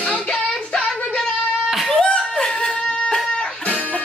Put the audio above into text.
Okay, it's time for dinner! What?